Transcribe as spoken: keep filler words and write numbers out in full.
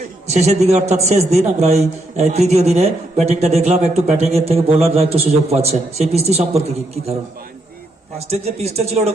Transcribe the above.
শেষের দিকে অর্থাৎ শেষ দিন আমরা এই এই তৃতীয় দিনে ব্যাটিংটা দেখলাম, একটু ব্যাটিং এর থেকে বোলাররা একটু সুযোগ পাচ্ছেন, সেই পিচটি সম্পর্কে কি কি ধারণা? ফার্স্টের যে পিচটা ছিল ওটা।